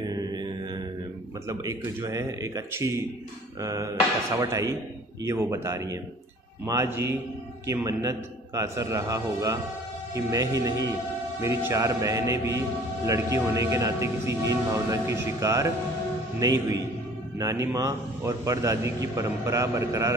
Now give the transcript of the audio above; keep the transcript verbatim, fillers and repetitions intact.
मतलब एक जो है एक अच्छी कसावट आई, ये वो बता रही हैं। माँ जी की मन्नत का असर रहा होगा कि मैं ही नहीं, मेरी चार बहनें भी लड़की होने के नाते किसी हीन भावना की शिकार नहीं हुई। नानी माँ और परदादी की परंपरा बरकरार।